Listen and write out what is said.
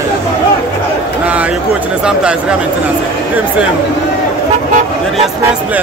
Na yɛ coach no sometimes na mente na se game same no yɛde experience players.